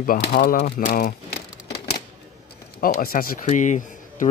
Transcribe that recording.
Valhalla, no. Oh, Assassin's Creed.